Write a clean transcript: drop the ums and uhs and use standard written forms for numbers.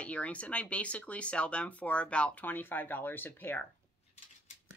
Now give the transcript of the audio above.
Earrings, and I basically sell them for about $25 a pair.